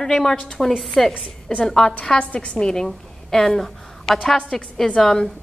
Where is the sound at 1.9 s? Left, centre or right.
Left.